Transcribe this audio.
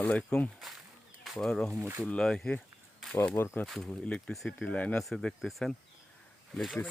আলাইকুম ওয়া রহমতুল্লাহি ওয়া বরকাতুহু। ইলেকট্রিসিটি লাইন আছে, দেখতেছেন। ইলেকট্রিসিটি।